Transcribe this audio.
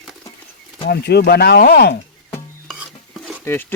આમ શું બનાવો હો? ટેસ્ટી.